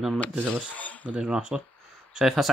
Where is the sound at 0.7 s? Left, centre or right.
Left.